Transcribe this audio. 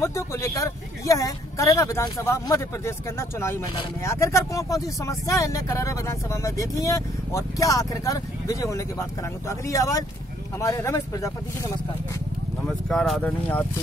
मुद्दों को लेकर यह है करैरा विधानसभा मध्य प्रदेश के अंदर चुनावी मैदान में है। आखिरकार कौन कौन सी समस्याएं इन्हें करैरा विधानसभा में देखी है और क्या आखिरकार विजय होने के बाद कराएंगे। तो अगली आवाज हमारे रमेश प्रजापति जी, नमस्कार। नमस्कार आदरणीय आपके।